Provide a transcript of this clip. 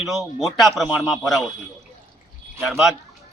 મોટા પ્રમાણમાં ભરાવો થયો હતો. ત્યારબાદ.